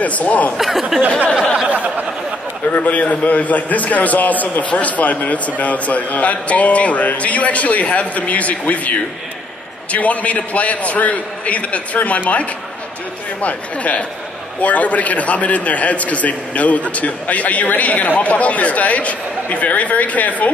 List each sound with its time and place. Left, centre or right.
0.0 s a man's voice: left
0.6 s speech: centre
2.7 s a man's voice: left